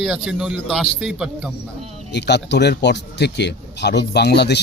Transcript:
আছে, নইলে তো আসতেই পারতাম না। ৭১-এর পর থেকে ভারত বাংলাদেশ।